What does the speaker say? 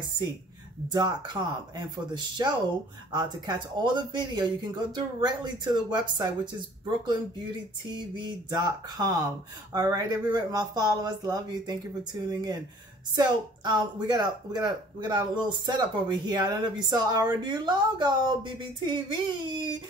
NYC.com. And for the show, to catch all the video, you can go directly to the website, which is brooklynbeautytv.com. All right, everybody, my followers, love you. Thank you for tuning in. So we got a little setup over here. I don't know if you saw our new logo, BBTV.